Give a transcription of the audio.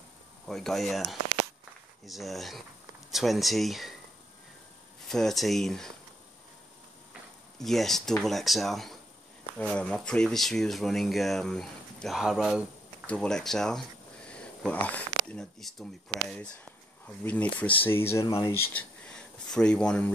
What I got here is a 2013 Yes double XL. I previously was running the Haro double XL, but it's done me proud. I've ridden it for a season, managed 3-1 and.